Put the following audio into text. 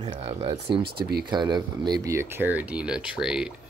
Have. That seems to be kind of maybe a Caridina trait.